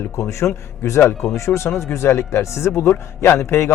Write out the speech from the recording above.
Konuşun. Güzel konuşursanız güzellikler sizi bulur. Yani Peygamber